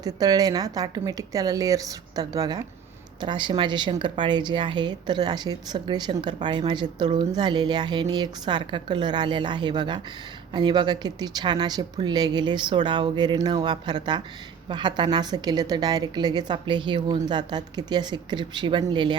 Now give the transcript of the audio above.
ते तळले ना तर ऑटोमॅटिक त्याला लेअर सुटतात बघा. तर असे माझे शंकरपाळे जे आहे, तर असे सगळे शंकरपाळे माझे तळून झालेले आहे आणि एकसारखा कलर आलेला आहे बघा. आणि बघा किती छान असे फुलले गेले, सोडा वगैरे न वापरता. हातानं असं केलं तर डायरेक्ट लगेच आपले हे होऊन जातात. किती असे क्रिप्सी बनलेले.